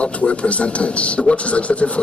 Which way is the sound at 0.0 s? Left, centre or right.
Left.